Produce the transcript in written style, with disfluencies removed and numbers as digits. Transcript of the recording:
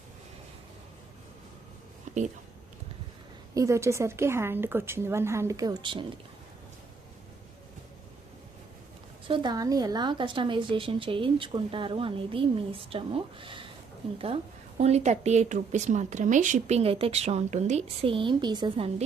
ఇది వచ్చేసరికి హ్యాండ్కి వచ్చింది, వన్ హ్యాండ్కే వచ్చింది. సో దాన్ని ఎలా కస్టమైజేషన్ చేయించుకుంటారు అనేది మీ ఇష్టము. ఇంకా ఓన్లీ 38 రూపీస్ మాత్రమే, షిప్పింగ్ అయితే ఎక్స్ట్రా ఉంటుంది. సేమ్ పీసెస్ అండి.